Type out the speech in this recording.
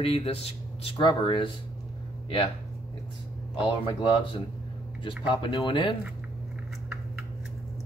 This scrubber is. Yeah, it's all over my gloves, and just pop a new one in.